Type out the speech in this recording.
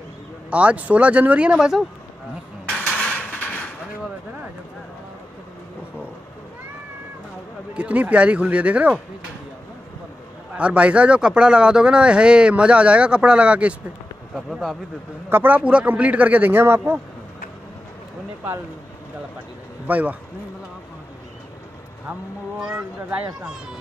आज 16 जनवरी है ना भाई साहब? कितनी प्यारी खुल रही है, देख रहे हो। और भाई साहब जब कपड़ा लगा दोगे ना, है मज़ा आ जाएगा कपड़ा लगा के इस पर। कपड़ा तो आप ही देते हैं ना, कपड़ा पूरा कंप्लीट करके देंगे हम आपको। वो नेपाल वाला पार्टी भाई वाह। हम वो राजस्थान से।